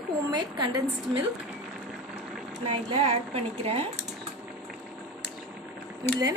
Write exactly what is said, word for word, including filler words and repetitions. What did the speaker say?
Homemade condensed milk நான் இதில் add பண்ணிக்கிறேன். இதில்.